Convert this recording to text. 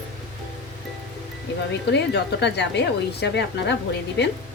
এভাবে করে যতটা যাবে ওই হিসাবে আপনারা ভরে দিবেন।